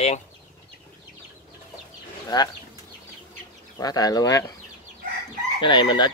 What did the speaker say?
Đen. Đó. Quá trời luôn á. Cái này mình đã.